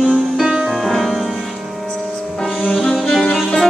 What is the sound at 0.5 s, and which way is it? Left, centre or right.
Music, centre.